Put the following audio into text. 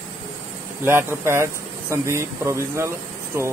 Letter pad Sandeep provisional store.